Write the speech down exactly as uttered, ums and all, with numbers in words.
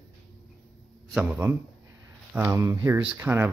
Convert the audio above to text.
Some of them. Um, here's kind of